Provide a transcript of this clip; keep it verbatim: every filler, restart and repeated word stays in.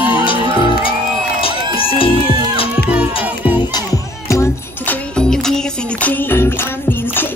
You see, one, two, three, 용기가 생겼지. 이미 안 네 눈치.